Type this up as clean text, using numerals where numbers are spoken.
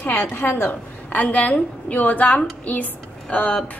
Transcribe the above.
Handle, and then your thumb is.